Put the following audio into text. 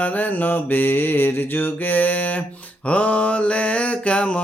নবীর যুগে হলে কেমন।